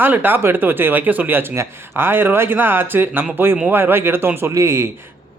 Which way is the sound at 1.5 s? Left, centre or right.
Right.